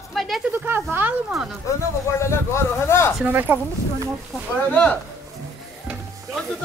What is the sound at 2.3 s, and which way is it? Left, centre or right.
Speech, left.